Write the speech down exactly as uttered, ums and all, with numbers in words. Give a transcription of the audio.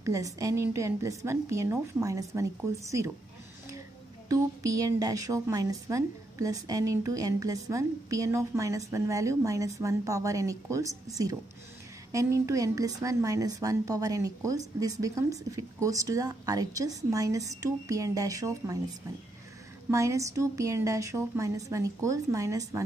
Plus n into n plus one P n of minus one equals zero. two P n dash of minus one plus n into n plus one P n of minus one value minus one power n equals zero. N into n plus one minus one power n equals, this becomes, if it goes to the R H S, minus two P n dash of minus one. Minus two P n dash of minus one equals minus one.